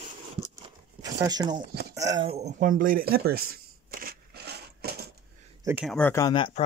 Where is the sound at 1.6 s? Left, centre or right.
Right.